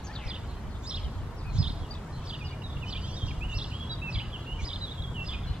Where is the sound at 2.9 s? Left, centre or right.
Right.